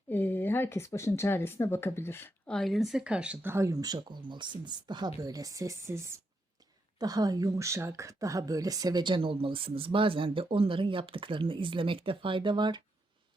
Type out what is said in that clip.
Herkes başının çaresine bakabilir. Ailenize karşı daha yumuşak olmalısınız. Daha böyle sessiz, daha yumuşak, daha böyle sevecen olmalısınız. Bazen de onların yaptıklarını izlemekte fayda var.